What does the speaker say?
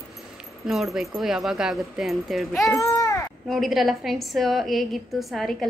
ನೋಡಬೇಕು ಯಾವಾಗ ಆಗುತ್ತೆ ಅಂತೇಳ್ಬಿಟ್ಟು. ನೋಡಿದ್ರಲ್ಲ ಫ್ರೆಂಡ್ಸ್, ಹೇಗಿತ್ತು ಸ್ಯಾರಿ.